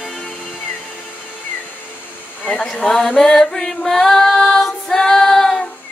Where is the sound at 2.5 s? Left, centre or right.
Left.